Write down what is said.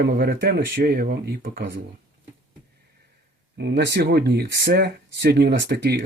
Веретено, що я вам і показував. Ну, на сьогодні все. Сьогодні у нас такий